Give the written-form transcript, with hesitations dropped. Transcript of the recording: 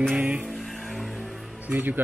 Ini juga.